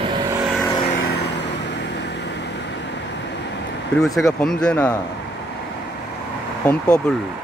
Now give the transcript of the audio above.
그리고 제가 범죄나 범법을